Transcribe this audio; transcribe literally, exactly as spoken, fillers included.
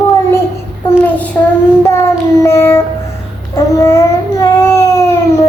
বলি তুমি সুন্দর না আমার।